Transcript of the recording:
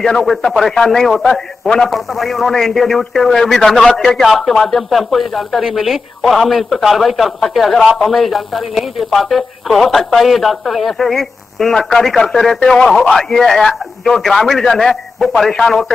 जनों को इतना परेशान नहीं होता होना पड़ता। भाई उन्होंने इंडिया न्यूज के भी धन्यवाद किया कि आपके माध्यम से हमको ये जानकारी मिली और हम इस पर कार्रवाई कर सके। अगर आप हमें ये जानकारी नहीं दे पाते तो हो सकता है ये डॉक्टर ऐसे ही मक्कारी करते रहते और ये जो ग्रामीण जन है वो परेशान होते।